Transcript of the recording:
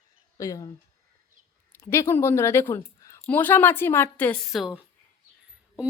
ওই দেখুন, দেখুন বন্ধুরা দেখুন, মশা মাছি মারতে এসছো।